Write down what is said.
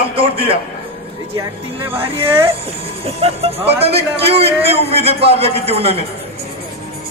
तोड़ दिया। त्याची ऍक्टिंग लय भारी आहे. पता नहीं क्यों इतनी उम्मीदें पाल रखी थी उन्होंने.